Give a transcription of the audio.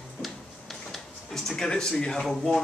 Is to get it so you have a 1